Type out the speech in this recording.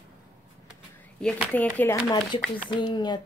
E aqui tem aquele armário de cozinha.